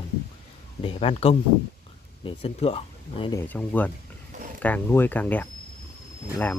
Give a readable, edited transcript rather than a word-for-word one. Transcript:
Để ban công, để sân thượng, để trong vườn, càng nuôi càng đẹp. Làm.